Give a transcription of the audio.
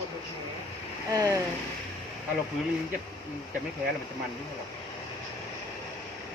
เออ ถ้าเราพื้นมันจะไม่แพ้หรอกมันจะมันไม่ใช่หรอ